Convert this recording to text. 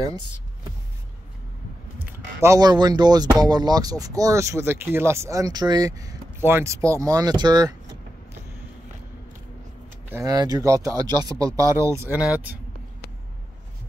Power windows, power locks, of course, with the keyless entry, blind spot monitor, and you got the adjustable paddles in it.